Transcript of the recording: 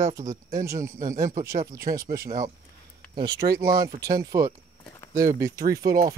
After the engine and input shaft of the transmission out in a straight line for 10 foot, they would be 3 foot off.